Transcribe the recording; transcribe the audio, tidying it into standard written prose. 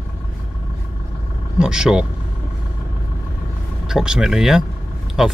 I'm not sure. Approximately, yeah? Oh,